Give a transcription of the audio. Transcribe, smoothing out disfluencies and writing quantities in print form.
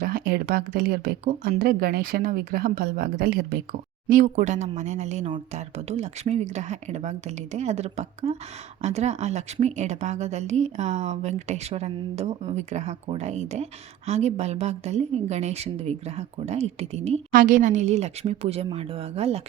ಎಡಭಾಗದಲ್ಲಿ ಇರಬೇಕು, ಅಂದರೆ ಗಣೇಶನ ವಿಗ್ರಹ ಬಲಭಾಗದಲ್ಲಿ ಇರಬೇಕು. ನೀವು ಕೂಡ ನಮ್ಮ ಮನೆಯಲ್ಲಿ ನೋಡ್ತಾ ಇರ್ಬೋದು, ಲಕ್ಷ್ಮೀ ವಿಗ್ರಹ ಎಡಭಾಗದಲ್ಲಿದೆ. ಅದರ ಪಕ್ಕ ಆ ಲಕ್ಷ್ಮಿ ಎಡಭಾಗದಲ್ಲಿ ವೆಂಕಟೇಶ್ವರಂದು ವಿಗ್ರಹ ಕೂಡ ಇದೆ. ಹಾಗೆ ಬಲಭಾಗದಲ್ಲಿ ಗಣೇಶನ ವಿಗ್ರಹ ಕೂಡ ಇಟ್ಟಿದ್ದೀನಿ. ಹಾಗೆ ನಾನಿಲ್ಲಿ ಲಕ್ಷ್ಮೀ ಪೂಜೆ ಮಾಡುವಾಗ.